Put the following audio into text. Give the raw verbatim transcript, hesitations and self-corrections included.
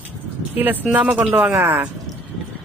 கீழே சிந்தாம கொண்டு வாங்க.